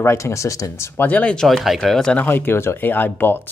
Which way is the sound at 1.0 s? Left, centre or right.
Left.